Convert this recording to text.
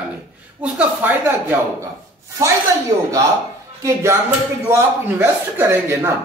उसका फायदा क्या होगा? फायदा ये होगा कि जानवर पे जो आप इन्वेस्ट करेंगे ना,